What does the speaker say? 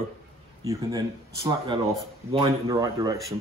You can then slack that off, wind it in the right direction.